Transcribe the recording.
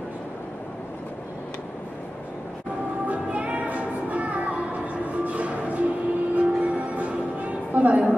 Podają.